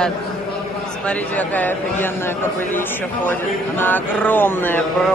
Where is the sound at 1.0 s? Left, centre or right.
Centre.